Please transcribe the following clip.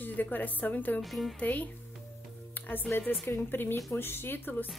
De decoração, então eu pintei as letras que eu imprimi com os títulos.